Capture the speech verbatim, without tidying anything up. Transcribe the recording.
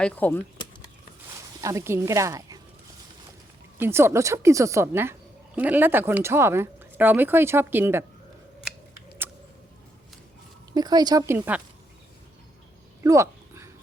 อยขม เอาไปกินก็ได้ กินสดเราชอบกินสดๆนะ แล้วแต่คนชอบนะ เราไม่ค่อยชอบกินแบบ ไม่ค่อยชอบกินผัก ลวก